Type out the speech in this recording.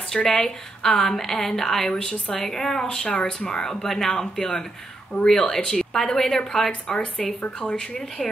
Yesterday, and I was just like, I'll shower tomorrow, but now I'm feeling real itchy. By the way, their products are safe for color treated hair.